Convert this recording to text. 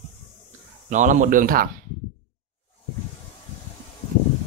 Nó là một đường thẳng.